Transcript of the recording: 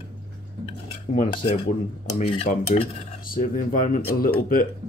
And when I say wooden, I mean bamboo. Save the environment a little bit.